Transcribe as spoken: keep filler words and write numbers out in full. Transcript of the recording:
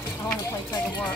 I want to play tug of war.